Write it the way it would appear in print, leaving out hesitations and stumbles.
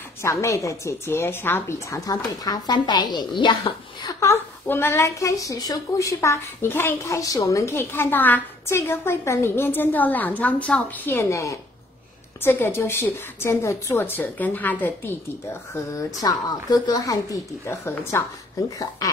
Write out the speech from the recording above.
小妹的姐姐小比常常对她翻白眼一样。好，我们来开始说故事吧。你看一开始我们可以看到啊，这个绘本里面真的有两张照片呢。这个就是真的作者跟他的弟弟的合照啊，哥哥和弟弟的合照，很可爱。